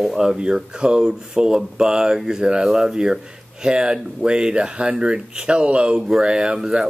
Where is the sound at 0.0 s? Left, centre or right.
Centre.